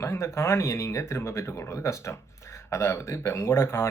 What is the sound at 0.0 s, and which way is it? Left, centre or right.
Speech, left.